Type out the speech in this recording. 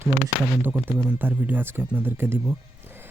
কীভাবে সেটা বন্ধ করতে পারবেন তার ভিডিও আজকে আপনাদেরকে দিব।